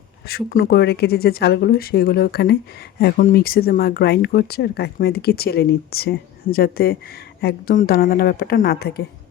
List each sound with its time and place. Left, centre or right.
0.3 s speech: left